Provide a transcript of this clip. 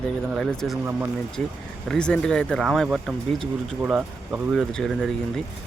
అదేవిధంగా రైల్వే స్టేషన్కి సంబంధించి రీసెంట్గా అయితే రామాయపట్నం బీచ్ గురించి కూడా ఒక వీడియో అయితే చేయడం జరిగింది.